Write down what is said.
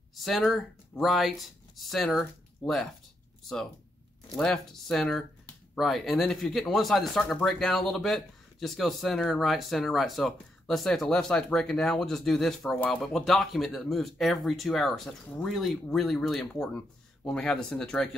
Center, right, center, left. So left, center, right. And then if you're getting one side that's starting to break down a little bit, just go center and right, center, right. So let's say if the left side's breaking down, we'll just do this for a while, but we'll document that it moves every 2 hours. That's really, really, really important when we have this endotracheal.